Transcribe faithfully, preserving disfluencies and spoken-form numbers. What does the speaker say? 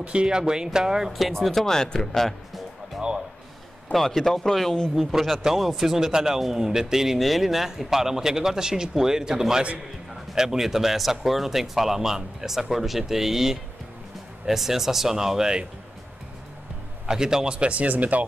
Que aguenta quinhentos newton metro. É. Porra, da hora. Então, aqui tá o proje- um, um projetão, eu fiz um detalhe, um detailing nele, né? E paramos aqui, agora tá cheio de poeira e tudo mais. É bonita, né? É bonita, velho. Essa cor não tem o que falar, mano. Essa cor do G T I é sensacional, velho. Aqui tá umas pecinhas de metal.